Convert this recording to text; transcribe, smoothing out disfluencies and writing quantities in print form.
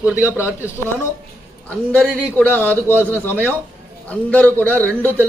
పూర్తిగా ప్రార్థిస్తున్నాను. అందరినీ కూడా ఆదుకోవాల్సిన సమయం. అందరూ కూడా రెండు తెలుగు.